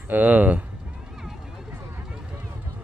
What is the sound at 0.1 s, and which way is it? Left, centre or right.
Speech, right.